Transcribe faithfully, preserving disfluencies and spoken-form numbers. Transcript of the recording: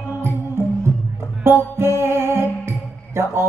โปเกตจะอ